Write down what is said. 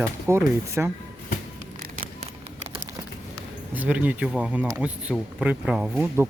Кориця. Зверніть увагу на ось цю приправу до